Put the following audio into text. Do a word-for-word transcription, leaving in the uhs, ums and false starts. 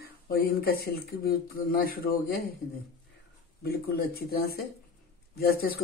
और इनका छिलके भी उतरना शुरू हो गया है बिल्कुल अच्छी तरह से। जस्ट इसको।